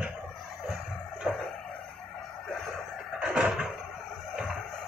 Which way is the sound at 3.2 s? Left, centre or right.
Centre.